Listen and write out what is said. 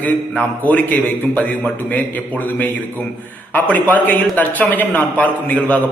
நாம் கோரிக்கை வைக்கும் பதிவு மட்டுமே எப்பொழுதுமே இருக்கும். அப்படி பார்க்கையில் தற்சமயம் நான் பார்க்கும் நிகழ்வாக.